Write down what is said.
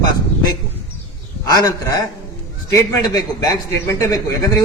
Pass ಬೇಕು. ಆ ನಂತರ ಸ್ಟೇಟ್ಮೆಂಟ್ ಬೇಕು, ಬ್ಯಾಂಕ್ ಸ್ಟೇಟ್ಮೆಂಟೇ ಬೇಕು. ಯಾಕಂದ್ರೆ.